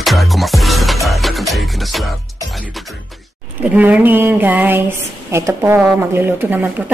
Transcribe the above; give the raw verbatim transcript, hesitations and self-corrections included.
Track on my face to the back like I'm taking a slap. I need a drink. Good morning, guys. Ito po, magluluto naman po.